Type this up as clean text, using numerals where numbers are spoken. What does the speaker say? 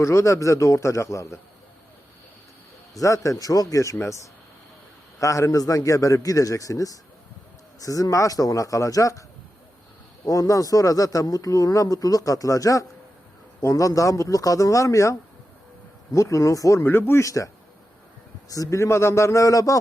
Çocuğu da bize doğurtacaklardı. Zaten çok geçmez. Kahrınızdan geberip gideceksiniz. Sizin maaş da ona kalacak. Ondan sonra zaten mutluluğuna mutluluk katılacak. Ondan daha mutlu kadın var mı ya? Mutluluğun formülü bu işte. Siz bilim adamlarına öyle bak.